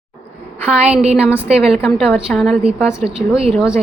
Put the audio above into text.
Hi అండి, నమస్తే. Welcome to our channel Deepa's రుచులు. ఈరోజు.